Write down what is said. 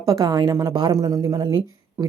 తప్పక ఆయన మన భారముల నుండి మనల్ని.